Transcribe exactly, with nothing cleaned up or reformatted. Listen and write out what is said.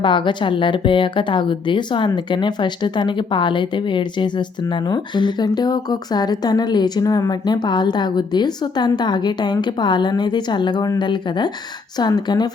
బాగా చల్లారిపోయాక తాగుద్ది. సో అందుకనే ఫస్ట్ తనకి పాలైతే వేడి చేసేస్తున్నాను. ఎందుకంటే ఒక్కొక్కసారి తను లేచిన వెంటనే పాలు తాగుద్ది. సో తను తాగే టైంకి పాలు అనేది చల్లగా ఉండాలి కదా. సో అందుకనే.